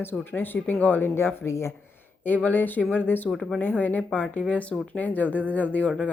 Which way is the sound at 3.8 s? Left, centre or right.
Left.